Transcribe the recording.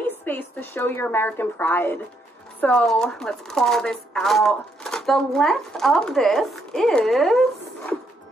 Space to show your American pride. So let's pull this out. The length of this is